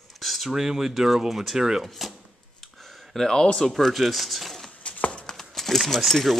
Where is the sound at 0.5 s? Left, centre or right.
Centre.